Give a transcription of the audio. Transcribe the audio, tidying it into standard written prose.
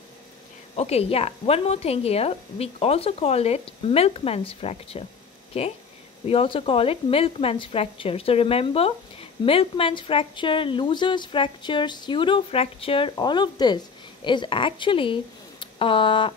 Okay, yeah, one more thing here. We also call it milkman's fracture. Okay, we also call it milkman's fracture. So remember, milkman's fracture, Looser's fracture, pseudo fracture, all of this is actually